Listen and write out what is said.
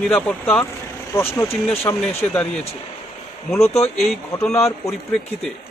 নিরাপত্তা প্রশ্নচিহ্নের সামনে এসে দাঁড়িয়েছে। মূলত এই ঘটনার পরিপ্রেক্ষিতে।